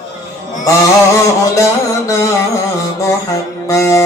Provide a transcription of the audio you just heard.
Maulana Muhammad.